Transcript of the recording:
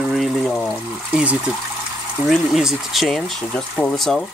Really easy to change. You just pull this out.